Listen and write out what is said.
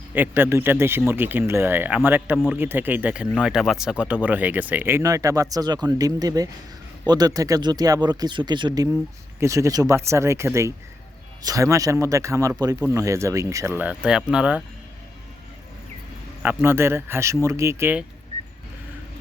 একটা দুইটা দেশি মুরগি কিনলে হয়। আমার একটা মুরগি থেকেই দেখেন 9টা বাচ্চা কত বড় হয়ে গেছে। এই 9টা বাচ্চা যখন ডিম দেবে, ওদের থেকে যদি আবারও কিছু কিছু ডিম, কিছু কিছু বাচ্চা রেখে দেই, 6 মাসের মধ্যে খামার পরিপূর্ণ হয়ে যাবে ইনশাল্লাহ। তাই আপনারা আপনাদের হাঁস মুরগিকে।